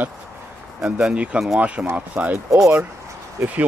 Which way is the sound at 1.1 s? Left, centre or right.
Right.